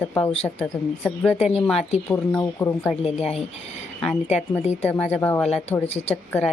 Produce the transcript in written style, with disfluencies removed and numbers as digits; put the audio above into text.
तर पाहू शकता तुम्ही, सगळं त्यांनी माती पूर्ण उकरून काढलेली आहे. आणि त्यातमध्ये इथं माझ्या भावाला थोडीशी चक्कर.